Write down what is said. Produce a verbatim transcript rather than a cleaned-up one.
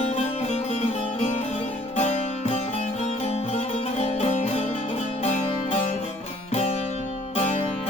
(no speech)